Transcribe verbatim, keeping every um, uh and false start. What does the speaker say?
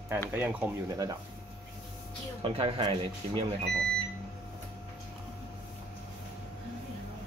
งานก็ยังคมอยู่ในระดับ ค่อนข้าง high เลยพรีเมียมเลยครับผม